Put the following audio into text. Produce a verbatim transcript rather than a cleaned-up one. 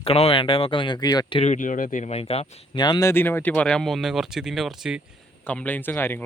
വിൽക്കണോ വേണ്ടതെന്നൊക്കെ നിങ്ങൾക്ക് ഈ ഒറ്റൊരു വീഡിയോയിലൂടെ തീരുമാനിക്കാം. ഞാൻ ഇന്ന് ഇതിനെ പറ്റി പറയാൻ പോകുന്നത് കുറച്ച് ഇതിന്റെ കുറച്ച് കംപ്ലയിൻസും കാര്യങ്ങളും.